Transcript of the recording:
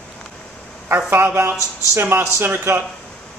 Our 5-ounce semi-center cut.